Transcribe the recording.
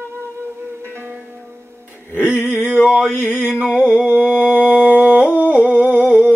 敬愛の。